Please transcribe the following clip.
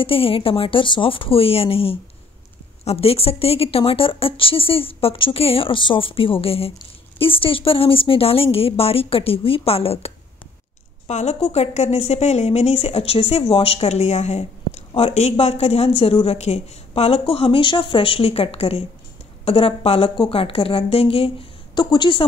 लेते हैं टमाटर सॉफ्ट हुए या नहीं। आप देख सकते हैं कि टमाटर अच्छे से पक चुके हैं और सॉफ्ट भी हो गए हैं। इस स्टेज पर हम इसमें डालेंगे बारीक कटी हुई पालक। पालक को कट करने से पहले मैंने इसे अच्छे से वॉश कर लिया है। और एक बात का ध्यान ज़रूर रखें, पालक को हमेशा फ्रेशली कट करें। अगर आप पालक को काट कर रख देंगे तो कुछ ही समय